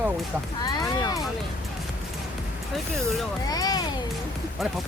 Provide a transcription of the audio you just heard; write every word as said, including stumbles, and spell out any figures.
하고 있다. 아니요, 안 해요. 저희끼리 놀러 갔어요. 네. 아니.